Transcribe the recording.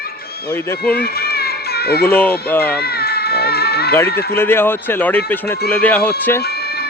ওই দেখুন, ওগুলো গাড়িতে তুলে দেওয়া হচ্ছে, লরির পেছনে তুলে দেওয়া হচ্ছে।